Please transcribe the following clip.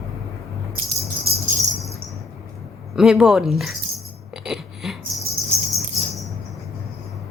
ไม่บ่น